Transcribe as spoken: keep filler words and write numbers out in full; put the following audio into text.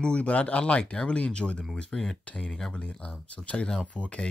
Movie, but I, I liked it. I really enjoyed the movie. It's very entertaining. I really um so check it out in four K.